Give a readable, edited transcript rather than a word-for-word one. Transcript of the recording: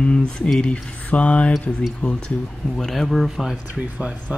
85 is equal to whatever, 5355.